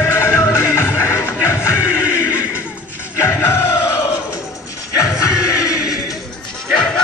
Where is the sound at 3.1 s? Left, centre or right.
Left.